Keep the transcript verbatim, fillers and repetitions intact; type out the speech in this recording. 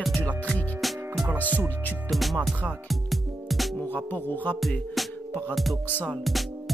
Perdu la trique, comme quand la solitude te matraque. Mon rapport au rap est paradoxal.